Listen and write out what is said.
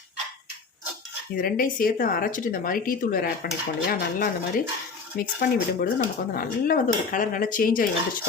இது ரெண்டையும் சேர்த்து அரைச்சிட்டு இந்த மாதிரி டீ தூள் வேறு ஆட் பண்ணிப்போம் இல்லையா, நல்லா அந்த மாதிரி மிக்ஸ் பண்ணி விடும்பொழுது நமக்கு வந்து நல்லா வந்து ஒரு கலர் நல்லா சேஞ்ச் ஆகி வந்துருச்சு.